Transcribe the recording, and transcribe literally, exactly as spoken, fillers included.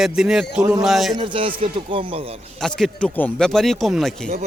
দিনের তুলনায় দিনের চেয়ে আজকে একটু কম বাজার। আজকে একটু কম, ব্যাপারই কম নাকি?